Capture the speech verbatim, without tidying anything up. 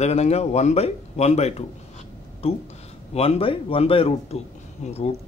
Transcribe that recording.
అదేవిధంగా one by one by two two one by one by root two root.